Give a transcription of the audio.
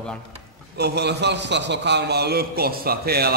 Då för det första så kan man nu konstatera.